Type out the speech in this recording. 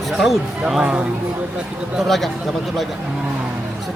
Setahun. Zaman 2012 13. Tok Belagak, zaman Tok Belagak.